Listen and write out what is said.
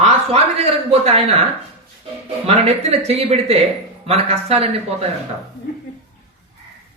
ఆ స్వామి దగ్గరకు పోతే ఆయన మన నెత్తిన చెయ్యి పెడితే మన కష్టాలన్నీ పోతాయంటారు.